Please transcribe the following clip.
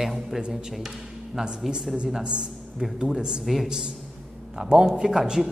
Ferro presente aí nas vísceras e nas verduras verdes, tá bom? Fica a dica.